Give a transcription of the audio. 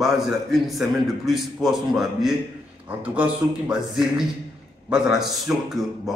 Bazela une semaine de plus mpo asomba babillet. En tout cas, soki bazeli, bazala sûr que.